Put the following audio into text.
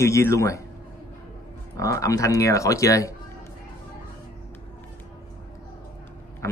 Như zin luôn rồi. Đó, âm thanh nghe là khỏi chê. Âm